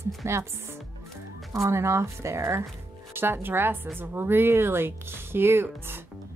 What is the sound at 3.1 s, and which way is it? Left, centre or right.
Speech, right.